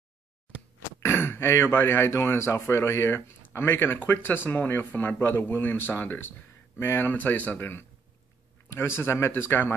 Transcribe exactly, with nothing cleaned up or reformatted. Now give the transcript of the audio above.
Hey everybody, how you doing? It's Alfredo here. I'm making a quick testimonial for my brother William Saunders. Man, I'm gonna tell you something. Ever since I met this guy, my